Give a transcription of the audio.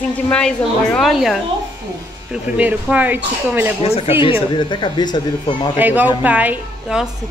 Demais, amor, olha. Fofo. Pro primeiro corte, como ele é bonzinho. E essa cabeça dele, até a cabeça dele, o formato é igual o pai. Nossa,